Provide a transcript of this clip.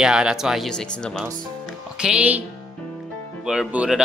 Yeah, that's why I use Xinzo mouse. Okay, we're booted